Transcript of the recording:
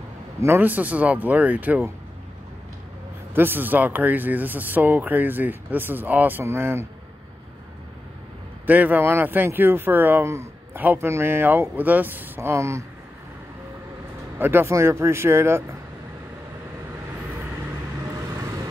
Notice this is all blurry too. This is all crazy. This is so crazy. This is awesome, man. Dave, I want to thank you for helping me out with this. I definitely appreciate it.